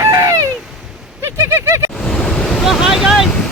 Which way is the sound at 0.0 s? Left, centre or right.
Right.